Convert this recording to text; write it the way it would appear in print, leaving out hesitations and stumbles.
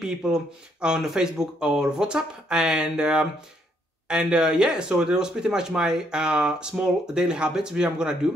people on Facebook or WhatsApp. And yeah, so that was pretty much my small daily habits which I'm gonna do.